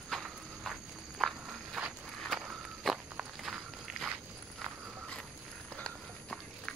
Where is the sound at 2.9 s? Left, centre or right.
Centre.